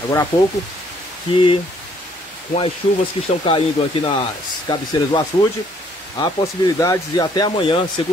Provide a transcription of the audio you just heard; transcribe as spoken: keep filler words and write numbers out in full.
Agora há pouco que com as chuvas que estão caindo aqui nas cabeceiras do açude, há possibilidades de até amanhã, segunda.